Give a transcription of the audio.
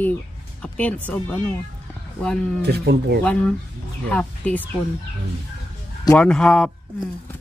A tenth of ano, one Teaspoonful. 1/2 teaspoon. 1/2.